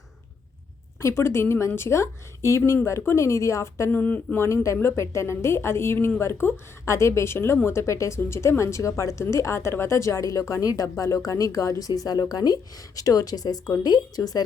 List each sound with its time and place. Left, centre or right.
1.0 s speech: left
3.8 s speech: left
4.4 s speech: left
6.8 s speech: left
13.0 s speech: left